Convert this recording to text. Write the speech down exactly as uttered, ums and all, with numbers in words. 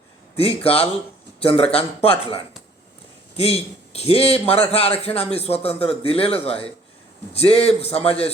ती काल चंद्रकांत पाटलांनी, की हे मराठा आरक्षण आम्ही स्वतंत्र दिलेलंच आहे, जे समाजाशी.